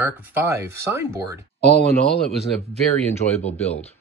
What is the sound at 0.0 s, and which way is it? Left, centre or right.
Speech, centre.